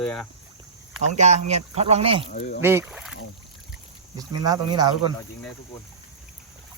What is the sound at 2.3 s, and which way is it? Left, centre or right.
Speech, left.